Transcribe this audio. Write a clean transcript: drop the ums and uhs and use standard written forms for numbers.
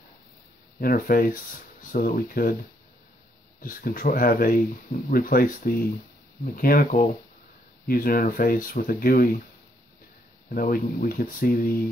interface so that we could just replace the mechanical user interface with a GUI, and that we could see the